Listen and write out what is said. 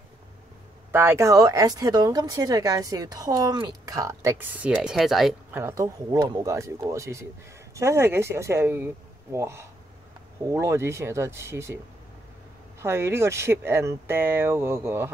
大家好，S 車道，今次就介紹 Tomica 迪士尼車仔，係啦，都好耐冇介紹過啦，黐線。上一次係幾時？好似係哇，好耐之前啊，真係黐線。係呢個 Chip and Dale 嗰個。